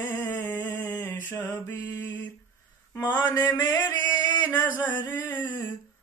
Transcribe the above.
शबीर माने मेरी नजर।